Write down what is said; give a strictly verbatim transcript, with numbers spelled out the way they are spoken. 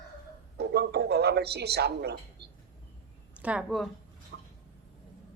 ปู่เบิ่งปู่ก็ว่ามันสี่สามล่ะ ค่ะปู่